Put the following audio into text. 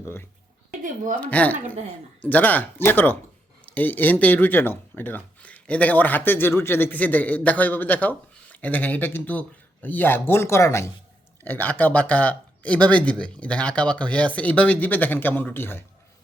দেবো আমার হ্যাঁ। রান্না করতে হয় না। যারা ইয়ে করো, এই এখান থেকে এই রুটিটা নাও, এটা নাও। এই দেখেন ওর হাতে যে রুটিটা দেখতেছি, দেখো এইভাবে দেখাও। এই দেখেন এটা কিন্তু ইয়া গোল করা নাই, আঁকা বাঁকা এইভাবেই দিবে। এই দেখেন আঁকা বাঁকা হয়ে আছে, এইভাবেই দিবে। দেখেন কেমন রুটি হয়।